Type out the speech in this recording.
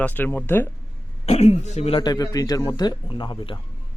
কন্ট্রাস্টের মধ্যে সিমিলার টাইপের প্রিন্টের মধ্যে ওড়না হবে এটা।